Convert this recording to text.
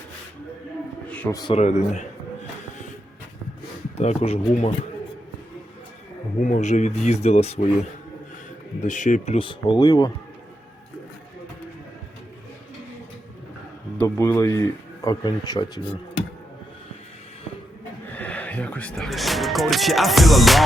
Що всередині. Також гума. Гума вже від'їздила своє. Да ще й плюс олива. Добила її окончательно. Якось так. Coded shit, I feel alone.